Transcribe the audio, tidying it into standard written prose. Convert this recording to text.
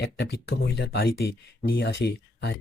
একটা বৃদ্ধ মহিলার বাড়িতে নিয়ে আসে। আর।